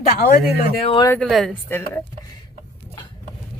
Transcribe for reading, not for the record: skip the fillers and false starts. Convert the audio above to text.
दावत दिलो ते वळखलं दिसतलं.